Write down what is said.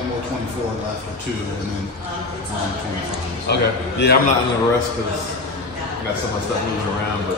More 24 left or two, and then on 25. Okay. Yeah, I'm not in a rush because I got so much stuff moving around, but.